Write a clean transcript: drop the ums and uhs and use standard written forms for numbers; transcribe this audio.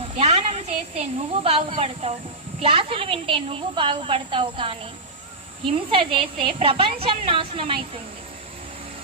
ధ్యానం చేస్తే నువ్వు బాగుపడతావు, క్లాసులు వింటే నువ్వు బాగుపడతావు, కానీ హింస చేస్తే ప్రపంచం నాశనం అవుతుంది.